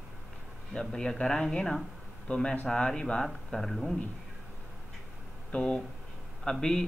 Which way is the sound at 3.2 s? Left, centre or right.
Centre.